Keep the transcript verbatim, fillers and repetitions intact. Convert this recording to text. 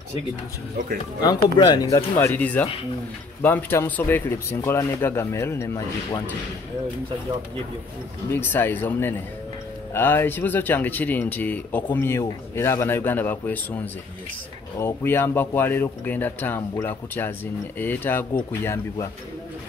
Okay. Uncle Brian, nga tumaliriza, bampita Musoga Eclipse, nkola ne Gagamel ne Magic One T V. Musajja wa Big size omunene. Ah, ekibuuzo kyange kiri nti okomyewo era Abannayuganda bakwesunze. Okuyamba kwa leero kugenda tambula kutya, azini eyeetaaga okuyambibwa?